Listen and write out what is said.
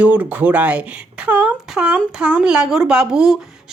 ঘোড়ায়। থাম থাম থাম লাগর বাবু।